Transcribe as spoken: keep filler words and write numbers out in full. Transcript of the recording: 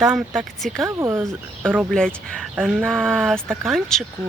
Там так цікаво роблять на стаканчику.